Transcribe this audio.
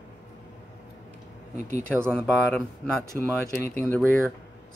Any details on the bottom? Not too much. Anything in the rear?